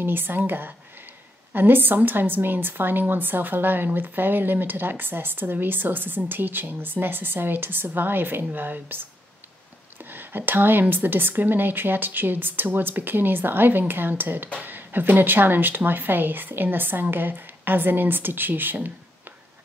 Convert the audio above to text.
Sangha. And this sometimes means finding oneself alone with very limited access to the resources and teachings necessary to survive in robes. At times, the discriminatory attitudes towards bhikkhunis that I've encountered have been a challenge to my faith in the Sangha as an institution.